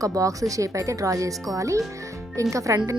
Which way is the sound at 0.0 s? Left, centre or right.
Right.